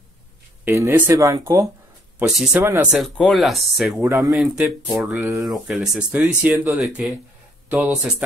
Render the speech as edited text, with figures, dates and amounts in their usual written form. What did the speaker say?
En ese banco, pues sí se van a hacer colas, seguramente, por lo que les estoy diciendo de que todos están.